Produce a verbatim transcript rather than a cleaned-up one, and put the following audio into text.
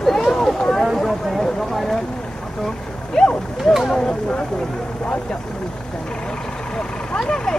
Noch eine. Achtung.